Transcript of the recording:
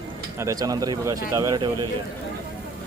आणि त्याच्यानंतर ही बघा, अशी तव्यावर ठेवलेली आहे.